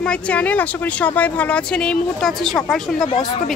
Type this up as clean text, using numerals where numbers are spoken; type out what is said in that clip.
My channel. আশা করি সবাই ভালো আছেন। এই মুহূর্তে আছি সকাল সন্ধ্যা বস্ত্র।